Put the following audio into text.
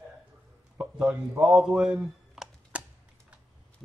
Dougie Baldwin.